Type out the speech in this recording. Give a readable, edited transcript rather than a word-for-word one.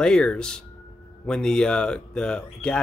Layers, when the gas